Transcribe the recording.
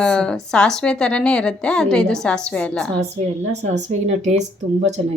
ಸಾಸಿವೆ ಥರನೇ ಇರುತ್ತೆ, ಆದರೆ ಇದು ಸಾಸಿವೆ ಅಲ್ಲ. ಸಾಸಿವೆ ಅಲ್ಲ, ಸಾಸಿವೆಗಿನ ಟೇಸ್ಟ್ ತುಂಬ ಚೆನ್ನಾಗಿ.